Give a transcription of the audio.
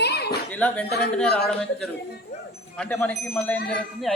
ఇలా వెంట వెంటనే రావడం అయితే జరుగుతుంది. అంటే మనకి మళ్ళీ ఏం జరుగుతుంది?